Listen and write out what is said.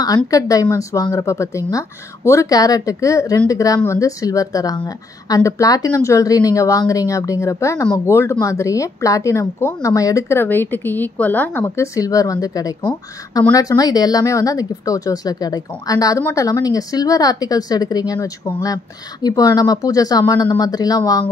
Uncut diamonds வாங்குறப்ப பார்த்தீங்கன்னா ஒரு கேரட்டுக்கு 2 கிராம் வந்து சில்வர் தராங்க. And platinum jewellery நீங்கள் வாங்குறீங்க அப்படிங்கிறப்ப நம்ம கோல்டு மாதிரியே பிளாட்டினம்க்கும் நம்ம எடுக்கிற வெயிட்டுக்கு ஈக்குவலாக நமக்கு சில்வர் வந்து கிடைக்கும். நான் முன்னாடி சொன்னால் இது எல்லாமே வந்து அந்த கிஃப்ட் வவுச்சர்ஸில் கிடைக்கும். அண்ட் அது மட்டும் இல்லாமல் நீங்கள் சில்வர் ஆர்டிகல்ஸ் எடுக்கிறீங்கன்னு வச்சுக்கோங்களேன், இப்போ நம்ம பூஜை சாமான் அந்த மாதிரிலாம் வாங்குறோம்.